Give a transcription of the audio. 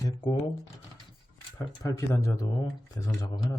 했고 8P 단자도 배선 작업 해놨습니다.